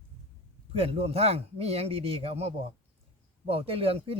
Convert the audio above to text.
เพื่อนร่วมทางมีหยังดีๆก็เอามาบอก เว้าแต่เรื่องพิณ